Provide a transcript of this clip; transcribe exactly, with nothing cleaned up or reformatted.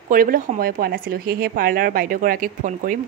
কৰিবলৈ সময় পোৱা নাছিলোঁ। সেয়েহে পাৰ্লাৰৰ বাইদেউগৰাকীক ফোন কৰি।